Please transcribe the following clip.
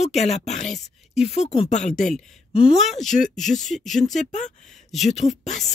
Faut qu'elle apparaisse. Il faut qu'on parle d'elle. Moi, je ne sais pas, je trouve pas ça.